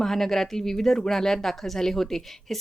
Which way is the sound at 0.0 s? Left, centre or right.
Centre.